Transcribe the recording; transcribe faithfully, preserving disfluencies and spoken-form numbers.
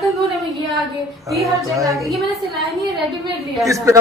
होने में ये आ गए, ये हर हाँ, तो आएगा। जगह आ गए। ये मैंने सिलाई नहीं है, रेडीमेड लिया था। इस पे।